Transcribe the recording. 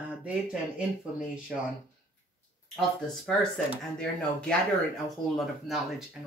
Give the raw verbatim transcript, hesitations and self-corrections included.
Uh, data and information of this person, and they're now gathering a whole lot of knowledge and